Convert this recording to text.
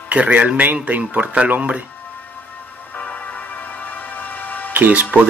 Que realmente importa al hombre, que es poder.